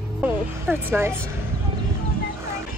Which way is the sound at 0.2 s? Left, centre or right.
Centre.